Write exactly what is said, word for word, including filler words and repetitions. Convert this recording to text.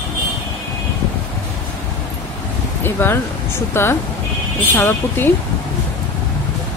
এবার সুতা এই সাদা পুঁতি।